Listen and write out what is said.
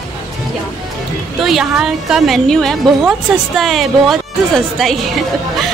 तो यहाँ का मेन्यू है, बहुत सस्ता है, बहुत तो सस्ता ही है।